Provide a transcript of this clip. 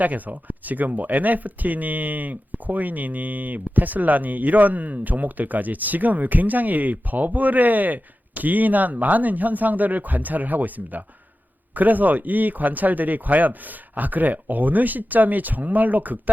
시작해서 지금 뭐 NFT니 코인이니 테슬라니 이런 종목들까지 지금 굉장히 버블에 기인한 많은 현상들을 관찰을 하고 있습니다. 그래서 이 관찰들이 과연 아 그래, 어느 시점이 정말로 극단